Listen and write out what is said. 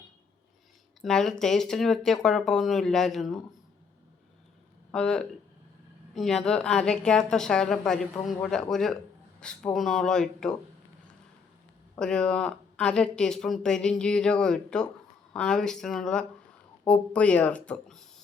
നല്ല ടേസ്റ്റിന് പറ്റിയ കുഴപ്പമൊന്നും ഇല്ലായിരുന്നു. അത് ഇനി അത് അരയ്ക്കാത്ത ശകലം പരിപ്പും കൂടെ ഒരു സ്പൂണോളം ഇട്ടു. ഒരു അര ടീസ്പൂൺ പെരുംജീരകം ഇട്ടു. ആവശ്യത്തിനുള്ള ഉപ്പ് ചേർത്തു.